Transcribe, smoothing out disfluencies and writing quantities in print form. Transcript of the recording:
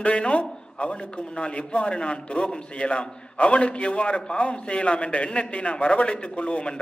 கொண்டேனோ அவனுக்கு முன்னால் எவ்வாறு நான் துரோகம் செய்யலாம், அவனுக்கு எவ்வாறு பாவம் செய்யலாம் என்ற எண்ணத்தை நாம் வரவழைத்துக் கொள்வோம்.